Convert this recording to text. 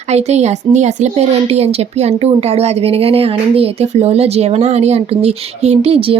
అయితే నీ అసలు పేరు ఏంటి అని చెప్పి అంటూ ఉంటాడు. అది వినగానే ఆనంది అయితే ఫ్లోలో జీవన అని అంటుంది. ఏంటి?